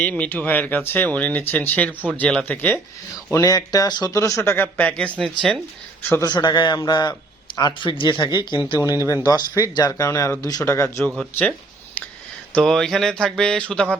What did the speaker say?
মিঠু ভাইয়ের কাছে, উনি নিচ্ছেন শেরপুর জেলা থেকে। উনি একটা 1700 টাকা প্যাকেজ নিচ্ছেন। 1700 টাকায় আমরা 8 ফিট দিয়ে থাকি, কিন্তু উনি নেবেন 10 ফিট, যার কারণে আরও 200 টাকা যোগ হচ্ছে। তো এখানে থাকবে সুতা।